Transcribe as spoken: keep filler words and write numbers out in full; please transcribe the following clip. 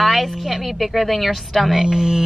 Eyes can't be bigger than your stomach.